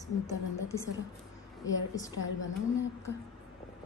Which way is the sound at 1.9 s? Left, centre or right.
Centre.